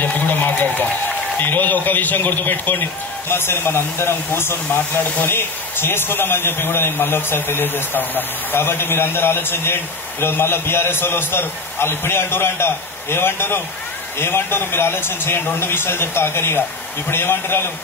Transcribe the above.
చెప్పి కూడా మాట్లాడతాం. ఈ రోజు ఒక విషయం గుర్తుపెట్టుకోండి, సమస్యని మనందరం కూర్చొని మాట్లాడుకొని చేసుకుందామని చెప్పి కూడా నేను మళ్ళీ ఒకసారి తెలియజేస్తా ఉన్నాను. కాబట్టి మీరు అందరూ ఆలోచన చేయండి. ఈరోజు మళ్ళీ బీఆర్ఎస్ వాళ్ళు వస్తారు, వాళ్ళు ఇప్పుడే అంటారు అంట, ఏమంటారు మీరు ఆలోచన చేయండి. రెండు విషయాలు చెప్తా ఆఖరిగా. ఇప్పుడు ఏమంటారు వాళ్ళు?